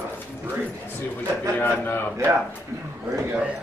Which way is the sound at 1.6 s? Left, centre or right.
Left.